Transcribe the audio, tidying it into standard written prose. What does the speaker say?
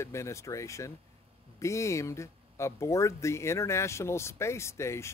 Administration beamed aboard the International Space Station.